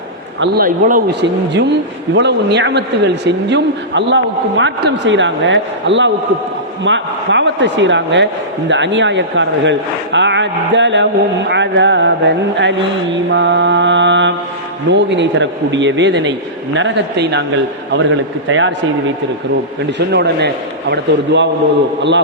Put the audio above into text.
அல்லாஹ் இவ்வளவு செஞ்சும் இவ்வளவு நியமத்துகள் செஞ்சும் அல்லாஹ்வுக்கு மாற்றம் செய்கிறாங்க, அல்லாஹ்வுக்கு பாவத்தை செய்கிறாங்க இந்த அநியாயக்காரர்கள். அஅத்தலஹும் அஸாபன் அலீமா, நோவினை தரக்கூடிய வேதனை நரகத்தை நாங்கள் அவர்களுக்கு தயார் செய்து வைத்திருக்கிறோம் என்று சொன்ன உடனே அவடத்தை ஒரு துவா போதும். அல்லாஹ்.